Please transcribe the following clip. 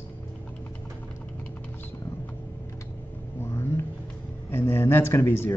So 1, and then that's going to be 0.